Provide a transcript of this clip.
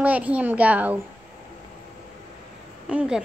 Let him go. I'm gonna.